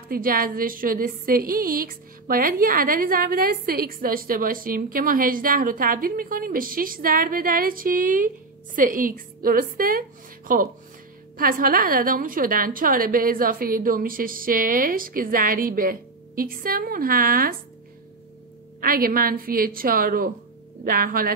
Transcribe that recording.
وقتی جذرش شده 3x، باید یه عددی ضرب در 3x داشته باشیم که ما 18 رو تبدیل می‌کنیم به 6 ضرب در چی؟ 3x، درسته؟ خب پس حالا عددامون شدن 4 به اضافه 2 می‌شه 6 که ضریب x مون هست. اگه منفی 4 رو در حالت